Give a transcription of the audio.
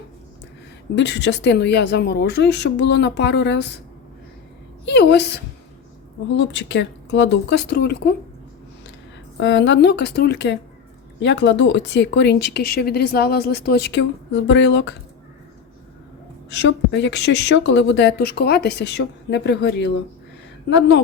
Більшу частину я заморожую, щоб було на пару раз. І ось голубчики кладу в каструльку. На дно каструльки я кладу оці корінчики, що відрізала з листочків, з брилок, щоб, якщо що, коли буде тушкуватися, щоб не пригоріло. На дно